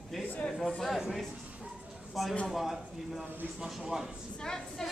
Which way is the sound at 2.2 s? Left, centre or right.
Centre.